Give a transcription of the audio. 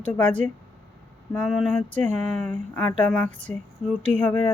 তো বাজে। মা মনে হচ্ছে হ্যাঁ আটা মাখছে, রুটি হবে।